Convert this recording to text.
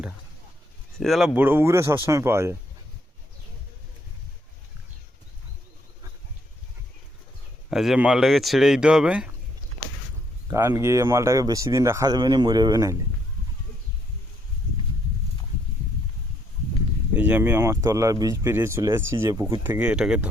সে জ্বালা বড় পুকুরে সবসময় পাওয়া যায়। আর যে মালটাকে ছেড়ে দিতে হবে, কারণ গিয়ে মালটাকে বেশি দিন রাখা যাবে না, মরে যাবে নাহলে। এই যে আমি আমার তলার বীজ পেরিয়ে চলে যাচ্ছি, যে পুকুর থেকে এটাকে।